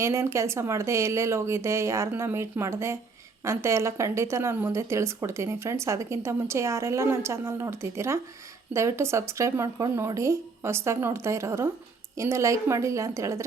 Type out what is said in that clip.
ಏನೇನು ಕೆಲಸ ಮಾಡಿದೆ, ಎಲ್ಲೆಲ್ಲಿ ಹೋಗಿದ್ದೆ, ಯಾರನ್ನ ಮೀಟ್ ಮಾಡಿದೆ ಅಂತ ಎಲ್ಲ ಖಂಡಿತ ನಾನು ಮುಂದೆ ತಿಳಿಸ್ಕೊಡ್ತೀನಿ ಫ್ರೆಂಡ್ಸ್. ಅದಕ್ಕಿಂತ ಮುಂಚೆ ಯಾರೆಲ್ಲ ನನ್ನ ಚಾನಲ್ ನೋಡ್ತಿದ್ದೀರಾ, ದಯವಿಟ್ಟು ಸಬ್ಸ್ಕ್ರೈಬ್ ಮಾಡ್ಕೊಂಡು ನೋಡಿ. ಹೊಸ್ದಾಗಿ ನೋಡ್ತಾ ಇರೋರು, ಇನ್ನೂ ಲೈಕ್ ಮಾಡಿಲ್ಲ ಅಂತ ಹೇಳಿದ್ರೆ.